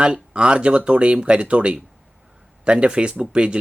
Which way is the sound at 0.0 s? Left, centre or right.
Right.